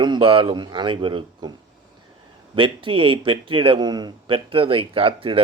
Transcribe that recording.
பெரும்பாலும் அனைவருக்கும் வெற்றியை பெற்றிடவும் பெற்றதை காத்திடவும்.